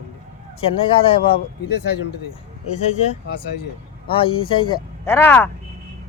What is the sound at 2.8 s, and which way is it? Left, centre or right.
Speech, left.